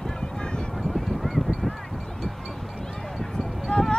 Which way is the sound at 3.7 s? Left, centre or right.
Left.